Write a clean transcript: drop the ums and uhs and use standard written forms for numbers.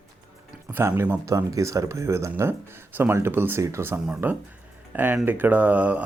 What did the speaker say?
Family మొత్తానికి సరిపోయే విధంగా. So multiple seaters అనమాట. అండ్ ఇక్కడ.